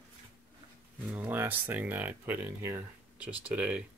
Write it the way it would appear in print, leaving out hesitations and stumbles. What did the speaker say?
And the last thing that I put in here just today